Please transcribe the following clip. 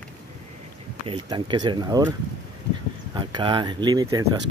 El tanque serenador, acá límite entre las